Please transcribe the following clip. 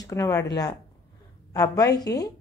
వాడిలా. అబ్బాయికి.